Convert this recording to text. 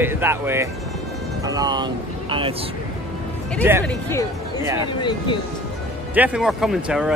That way along, and it's It is really cute. It's really, really cute. Definitely worth coming to.